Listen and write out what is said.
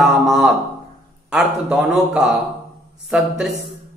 अर्थ दोनों का सदृश।